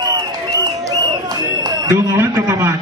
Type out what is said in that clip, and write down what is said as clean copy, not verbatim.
Dong' awacho kamano.